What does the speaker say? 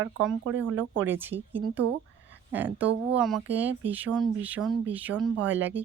কম করে হলেও করেছি, কিন্তু তবুও আমাকে ভীষণ ভীষণ ভীষণ ভয় লাগে।